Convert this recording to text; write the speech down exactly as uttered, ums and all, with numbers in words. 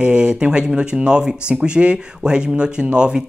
É, tem o Redmi Note nove cinco G, o Redmi Note nove.